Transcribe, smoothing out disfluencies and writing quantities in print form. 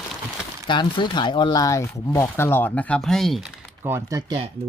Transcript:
การซื้อขายออนไลน์ผมบอกตลอดนะครับ ให้ก่อนจะแกะหรือ